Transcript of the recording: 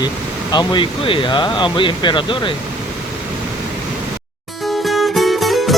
Amoy ko eh, ha? Amoy emperador eh.